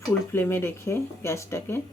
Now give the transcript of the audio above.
ফুল ফ্লেমে রেখে গ্যাসটাকে।